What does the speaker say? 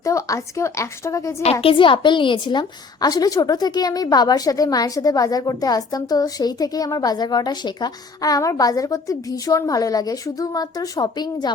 আজকেও 100 টাকা KG 1 KG apple নিয়েছিলাম। আসলে ছোট থেকেই আমি বাবার সাথে মায়ের সাথে বাজার করতে আসতাম, তো সেই থেকেই আমার বাজার করাটা শেখা। আর আমার বাজার করতে ভীষণ ভালো লাগে, শুধুমাত্র শপিং।